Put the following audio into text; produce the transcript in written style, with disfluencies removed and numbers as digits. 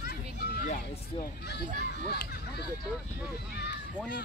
Yeah, it's still. What is it? Was it 20?